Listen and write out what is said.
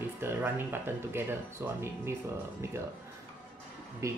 With the running button together. So I make a big.